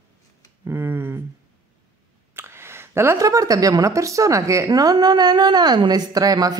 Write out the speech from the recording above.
Dall'altra parte abbiamo una persona che non ha un'estrema